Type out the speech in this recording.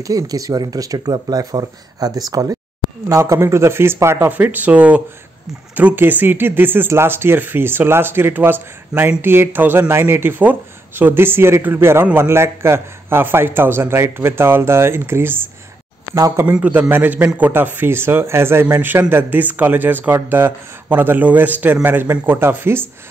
In case you are interested to apply for this college. Now coming to the fees part of it. So through KCET, this is last year fees. So last year it was 98,984. So this year it will be around 1,05,000, right, with all the increase. Now coming to the management quota fees. So as I mentioned that this college has got the one of the lowest management quota fees.